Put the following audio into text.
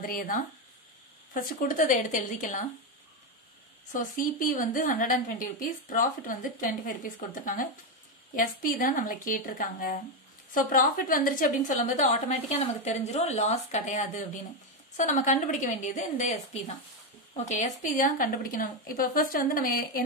மாதிரியே தான் ஃபர்ஸ்ட் கொடுத்ததை எடுத்து எழுதிக்கலாம். ஸோ சிபி வந்து 120 rupees, profit வந்து 25 ருபீஸ் கொடுத்துருக்காங்க. எஸ்பி தான் நம்மளை கேட்டிருக்காங்க. ஸோ ப்ராஃபிட் வந்துருச்சு அப்படின்னு சொல்லும்போது ஆட்டோமேட்டிக்காக நமக்கு தெரிஞ்சிரும் லாஸ் கிடையாது அப்படின்னு. ஸோ நம்ம கண்டுபிடிக்க வேண்டியது இந்த எஸ்பி தான். ஓகே, எஸ்பி தான் கண்டுபிடிக்கணும். இப்போ ஃபர்ஸ்ட் வந்து நம்ம